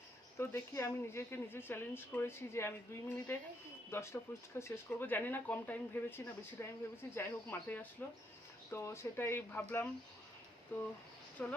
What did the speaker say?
তো দেখি, আমি নিজেকে নিজে চ্যালেঞ্জ করেছি যে আমি 2 মিনিটে 10টা ফুচকা শেষ করবো। জানি না কম টাইম ভেবেছি না বেশি টাইম ভেবেছি, যাই হোক মাথায় আসলো, তো সেটাই ভাবলাম। তো চলো।